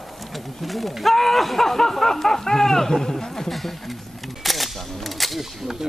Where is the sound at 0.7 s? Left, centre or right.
Centre.